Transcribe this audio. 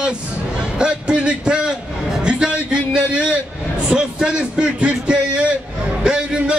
Hep birlikte güzel günleri, sosyalist bir Türkiye'yi, devrim ve